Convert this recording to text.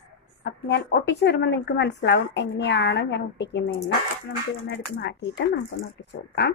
അപ്പം ഞാൻ ഒട്ടിച്ച് വരുമ്പോൾ നിങ്ങൾക്ക് മനസ്സിലാവും എങ്ങനെയാണ് ഞാൻ ഒട്ടിക്കുന്നതെന്ന്. അപ്പം നമുക്കിതൊന്ന് എടുത്ത് മാറ്റിയിട്ട് നമുക്കൊന്ന് ഒട്ടിച്ച് നോക്കാം.